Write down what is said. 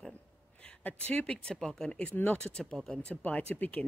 A too big toboggan is not a toboggan to buy to begin